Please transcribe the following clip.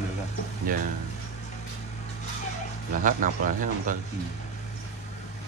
Được rồi. Dạ. Là hết nọc rồi thấy không Tư? Ừ.